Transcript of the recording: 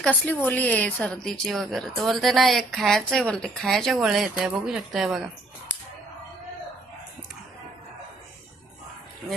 कसली गोळी आहे सर्दीची वगैरे? तर बोलते ना, एक खायचं आहे बोलते, खायच्या गोळ्या येते, बघू शकताय बघा.